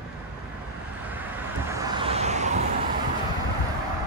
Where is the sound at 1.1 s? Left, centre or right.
Centre.